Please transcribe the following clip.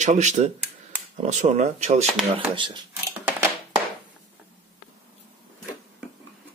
Çalıştı ama sonra çalışmıyor arkadaşlar.